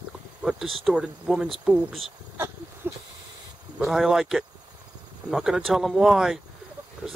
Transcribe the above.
A distorted woman's boobs. But I like it. I'm not gonna tell them why, because